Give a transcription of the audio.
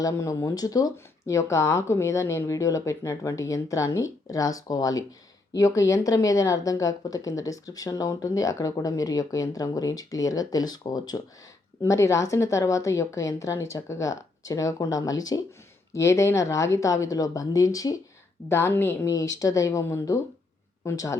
జలమును ముంచుతూ ఈ యొక్క ఆకు మీద నేను వీడియోలో పెట్టినటువంటి యంత్రాన్ని రాసుకోవాలి. ఈ యొక్క యంత్రం ఏదైనా అర్థం కాకపోతే కింద డిస్క్రిప్షన్లో ఉంటుంది, అక్కడ కూడా మీరు ఈ యొక్క యంత్రం గురించి క్లియర్గా తెలుసుకోవచ్చు. మరి రాసిన తర్వాత ఈ యొక్క యంత్రాన్ని చక్కగా చినగకుండా మలిచి ఏదైనా రాగి తావిదిలో బంధించి దాన్ని మీ ఇష్టదైవం ముందు ఉంచాలి.